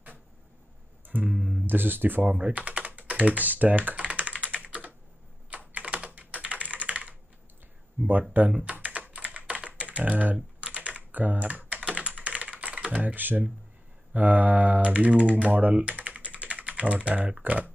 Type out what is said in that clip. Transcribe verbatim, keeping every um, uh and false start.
Mm, this is the form, right? H stack button add car action, uh, view model dot add car.